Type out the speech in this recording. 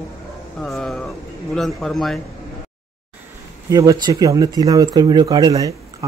बुलंद फरमाए। ये बच्चे की हमने तिलावत का वीडियो काढेला है।